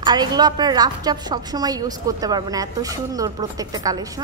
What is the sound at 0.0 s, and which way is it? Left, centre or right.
A woman's voice, centre.